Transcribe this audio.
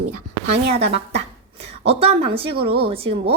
방해하다, 막다. 어떠한 방식으로 지금 뭐?